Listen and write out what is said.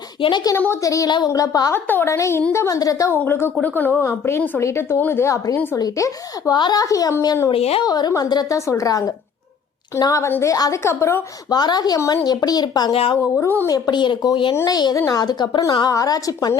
எனக்கு என்னமோ தெரியல, உங்களை பார்த்த உடனே இந்த மந்திரத்தை உங்களுக்கு கொடுக்கணும் அப்படின்னு சொல்லிட்டு தோணுது அப்படின்னு சொல்லிட்டு வாராகி அம்மனுடைய ஒரு மந்திரத்தை சொல்கிறாங்க. நான் வந்து அதுக்கப்புறம் வாராகி அம்மன் எப்படி இருப்பாங்க, அவங்க உருவம் எப்படி இருக்கும், என்ன ஏது, நான் அதுக்கப்புறம் நான் ஆராய்ச்சி பண்ண.